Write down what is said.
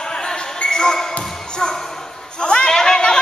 Awan, awan, awan.